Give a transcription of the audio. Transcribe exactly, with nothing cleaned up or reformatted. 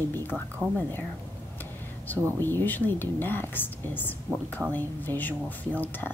Be glaucoma there. So what we usually do next is what we call a visual field test.